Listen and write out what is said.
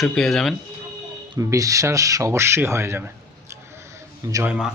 পেয়ে যাবেন, বিশ্বাস অবশ্যই হয়ে যাবে। জয় মা।